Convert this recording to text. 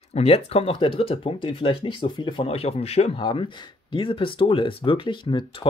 Und jetzt kommt noch der dritte Punkt, den vielleicht nicht so viele von euch auf dem Schirm haben. Diese Pistole ist wirklich eine tolle